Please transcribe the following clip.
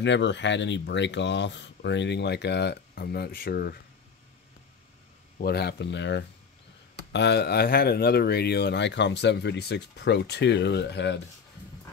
Never had any break off or anything like that. I'm not sure what happened there. I had another radio, an ICOM 756 Pro 2, that had